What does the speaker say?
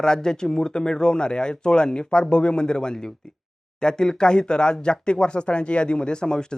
राज्याची मुहूर्तमेढ रोवणाऱ्या चोळांनी फार भव्य मंदिरं बांधली होती. त्यातील काही तर आज जागतिक वारसा स्थळांच्या यादीमध्ये समाविष्ट.